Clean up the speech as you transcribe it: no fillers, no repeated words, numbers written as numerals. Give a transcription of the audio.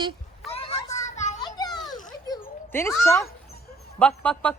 Deniz çal. Bak bak bak.